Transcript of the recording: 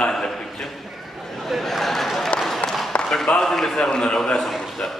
In that picture. But Balachander sir ஒரு அவகாசம் கொடுத்தார்.